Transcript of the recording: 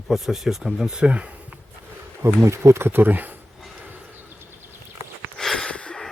Купаться в Северском Донце, обмыть пот, который.